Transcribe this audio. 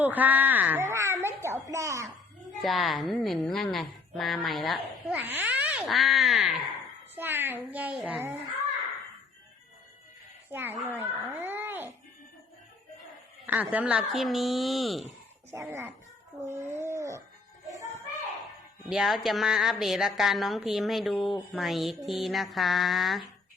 ค่ะ เวลาไม่จบแล้ว จ้าหนึ่งง่ายไง มาใหม่แล้ว หวาย ช่างใหญ่เอ้ย ช่างหน่อยเอ้ย สำหรับคลิปนี้ สำหรับนี้ เดี๋ยวจะมาอัปเดตอาการน้องพิมพ์ให้ดูใหม่อีกทีนะคะ